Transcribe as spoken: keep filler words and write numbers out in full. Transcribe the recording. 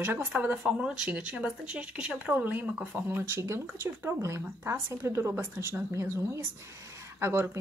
Eu já gostava da fórmula antiga, tinha bastante gente que tinha problema com a fórmula antiga, eu nunca tive problema, tá? Sempre durou bastante nas minhas unhas. Agora o